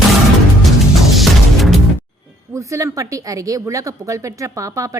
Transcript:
உசிலம்பட்டி அருகே உலக புகழ்பெற்ற பாப்பாபட்டி.